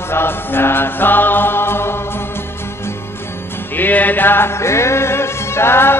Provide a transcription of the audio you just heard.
Sä saa. Tiedä ystävä.